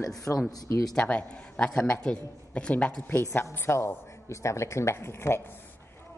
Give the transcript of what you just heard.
At the front, you used to have a little metal piece up top. You used to have a little metal clip.